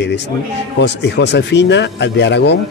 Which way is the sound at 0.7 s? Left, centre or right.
Left.